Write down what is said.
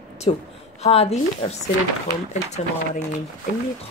2. هذه ارسل لكم التمارين اللي.